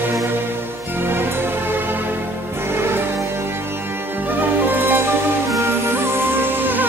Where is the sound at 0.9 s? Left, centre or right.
Right.